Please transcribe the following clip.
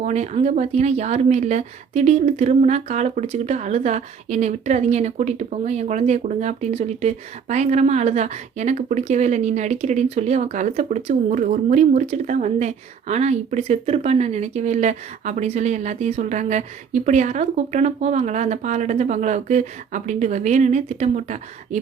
போனேன். அங்கே பார்த்தீங்கன்னா யாருமே இல்லை. திடீர்னு திரும்பினா காலை பிடிச்சிக்கிட்டு அழுதா, என்னை விட்டுறாதீங்க, என்னை கூட்டிகிட்டு போங்க, என் குழந்தைய கொடுங்க அப்படின்னு சொல்லிட்டு பயங்கரமாக அழுதா. எனக்கு பிடிக்கவே இல்லை, நீ நடிக்கிறடின்னு சொல்லி அவன் கழுத்தை பிடிச்சி ஒரு முறி முறிச்சிட்டு தான் வந்தேன். ஆனால் இப்படி செத்துருப்பான்னு நான் நினைக்கவே இல்லை அப்படின்னு சொல்லி எல்லாத்தையும் சொல்கிறாங்க. இப்படி யாராவது கூப்பிட்டோன்னா போவாங்களா அந்த பாலடைஞ்ச பங்களாவுக்கு அப்படின்ட்டு வேணும்னே திட்டம் போட்டா.